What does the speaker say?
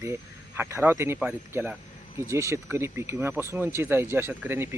हा ठराव त्यांनी पारित केला की जे शेतकरी पीक विम्यापासून वंचित आहे, ज्या शेतकऱ्यांनी पीक